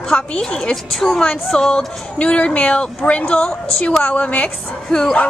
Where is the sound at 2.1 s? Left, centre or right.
Left.